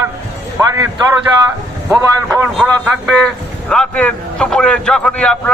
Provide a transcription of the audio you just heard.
বাড়ির দরজা, mobile phone খোলা থাকবে। রাতে দুপুরে যখনই আপনারা।